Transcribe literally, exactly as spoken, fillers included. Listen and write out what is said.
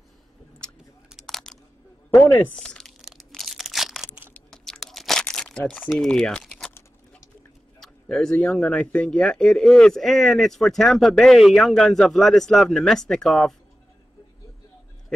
Bonus. Let's see. There's a Young Gun, I think. Yeah, it is. And it's for Tampa Bay. Young Guns of Vladislav Namestnikov.